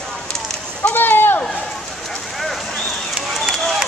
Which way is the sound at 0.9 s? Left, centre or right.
Left.